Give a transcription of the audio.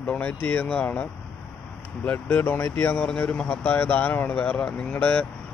Donate ചെയ്യുന്നതാണ്. Blood donate ചെയ്യുക എന്ന് പറഞ്ഞ ഒരു മഹത്തായ ദാനമാണ്. വേറെ നിങ്ങളുടെ